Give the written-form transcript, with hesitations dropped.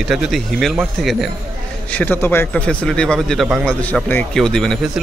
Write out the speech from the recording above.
এটা যদি হিমেল মার্ট থেকে নেন সেটা তো ভাই একটা ফেসিলিটি পাবেন যেটা বাংলাদেশে আপনাকে কেউ দিবে না।